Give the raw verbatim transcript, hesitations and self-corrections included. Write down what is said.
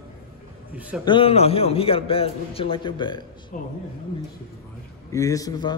You're separate. No, no, no, him. He got a badge just like your badge. Oh, yeah, I'm his supervisor. You his supervisor?